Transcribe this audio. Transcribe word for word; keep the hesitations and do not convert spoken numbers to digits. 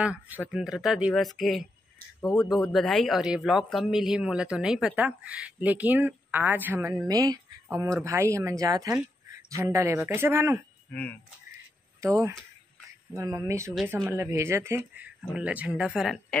स्वतंत्रता दिवस के बहुत बहुत बधाई। और ये व्लॉग कब मिली मोला तो नहीं पता, लेकिन आज हमन में और मोर भाई हमन जात हन झंडा लेबर। कैसे भानु? तो हमार मम्मी सुबह से हमन ला भेजत है, हमन ला झंडा फहरान।